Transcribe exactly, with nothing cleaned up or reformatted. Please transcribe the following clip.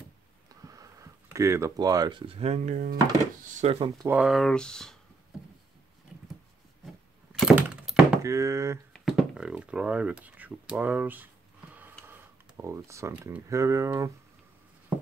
Okay, the pliers is hanging. Second pliers. Okay, I will try with two pliers. Well, it's something heavier.